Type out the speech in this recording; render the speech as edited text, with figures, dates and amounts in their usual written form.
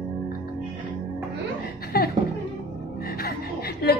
Look.